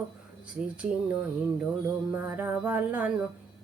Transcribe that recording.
શ્રીજીનો હિંડોળો મારા વાલાનો.